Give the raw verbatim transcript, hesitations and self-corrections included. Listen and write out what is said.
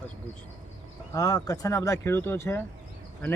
ભુજ. હા, કચ્છના બધા ખેડૂતો છે. અને.